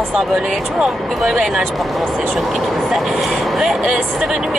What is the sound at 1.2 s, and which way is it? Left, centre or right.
Speech, centre.